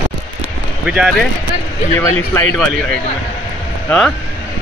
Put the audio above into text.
अभी जा रहे ये वाली स्लाइड वाली राइड में। हाँ।